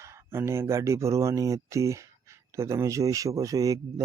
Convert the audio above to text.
અને ગાડી ભરવાની હતી. તો તમે જોઈ શકો છો એકદમ.